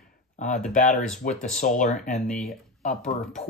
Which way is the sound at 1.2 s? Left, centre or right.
Left.